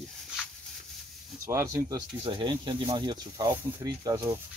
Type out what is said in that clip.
Und zwar sind das diese Hähnchen, die man hier zu kaufen kriegt. Also